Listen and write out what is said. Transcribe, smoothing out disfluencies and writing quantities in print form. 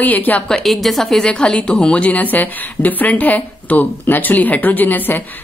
वही है कि आपका एक जैसा फेज है खाली तो होमोजेनियस है, डिफरेंट है तो नेचुरली हेट्रोजेनियस है।